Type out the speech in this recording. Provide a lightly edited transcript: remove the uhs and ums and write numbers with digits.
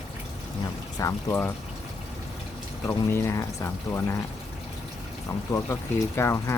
นะครับ3ตัว ตรงนี้นะฮะ3ตัวนะฮะ2ตัวก็คือ